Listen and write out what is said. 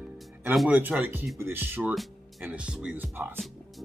And I'm going to try to keep it as short and as sweet as possible.